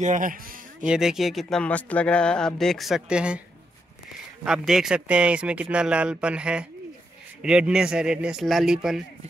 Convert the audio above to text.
ये देखिए कितना मस्त लग रहा है, आप देख सकते हैं इसमें कितना लालपन है, रेडनेस है, रेडनेस, लालीपन।